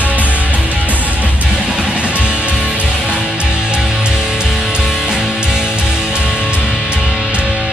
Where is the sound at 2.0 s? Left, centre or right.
Right.